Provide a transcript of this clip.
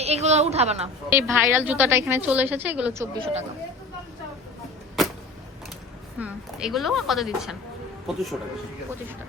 এগুলো উঠাবে না। এই ভাইরাল জুতাটা এখানে চলে এসেছে, এগুলো 2400 টাকা। এগুলো কত দিচ্ছেন? 2500 টাকা। 2500 টাকা।